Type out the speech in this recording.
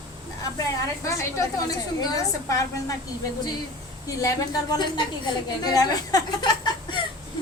আপনি আরেকটা বাহ, এটা তো অনেক সুন্দর। এটা হচ্ছে পারবেন না কি বেগুনি কি ল্যাভেন্ডার বলেন না কি গেলে? না,।